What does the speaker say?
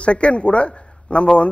Second கூட நம்ம வந்து.